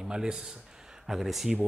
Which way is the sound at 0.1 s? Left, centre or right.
Centre.